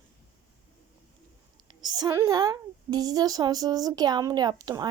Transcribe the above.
Sonra Dicle sonsuzluk yağmur yaptım.